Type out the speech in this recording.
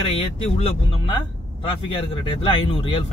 ஏற்றி உள்ளே பூந்தோம்னா டிராஃபிக்காக இருக்கிற டயத்தில் 500 ரியால்.